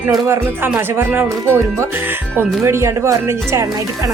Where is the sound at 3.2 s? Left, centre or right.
Right.